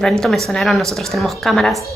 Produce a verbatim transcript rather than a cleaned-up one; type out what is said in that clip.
Tempranito me sonaron, nosotros tenemos cámaras.